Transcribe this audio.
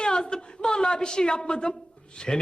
Yazdım. Vallahi bir şey yapmadım. Seni.